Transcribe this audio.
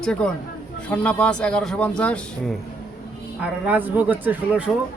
চেকন সন্না 5 1150। আর রাজভোগ হচ্ছে 1600।